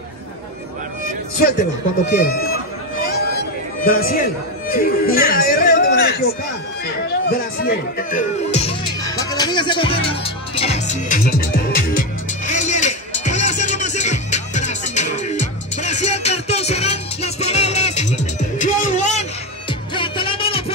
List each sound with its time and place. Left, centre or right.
2.0 s speech: left
3.8 s speech: left
7.2 s speech: left
12.4 s music: left